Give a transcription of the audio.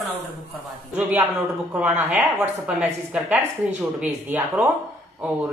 Order book करवा दिया। जो भी आपने ऑर्डर बुक करवाना है व्हाट्सएप पर मैसेज कर कर स्क्रीनशॉट भेज दिया करो। और।